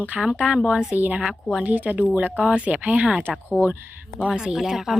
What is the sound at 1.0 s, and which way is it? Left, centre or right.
A woman's voice, right.